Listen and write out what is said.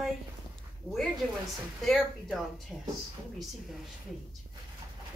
We're doing some therapy dog tests. Let me see those feet.